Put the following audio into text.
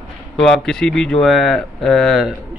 तो आप किसी भी जो है।